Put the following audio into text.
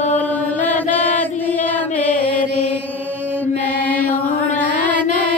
दे दिया मेरी मैं होना।